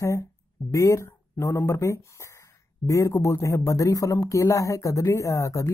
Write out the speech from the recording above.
है। बेर 9 नंबर पे, बेर को बोलते हैं बदरी फलम। केला है कदली।